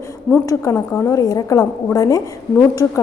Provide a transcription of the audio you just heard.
நூற்றுக்கணக்கானோர் இறக்கலாம். உடனே நூற்று.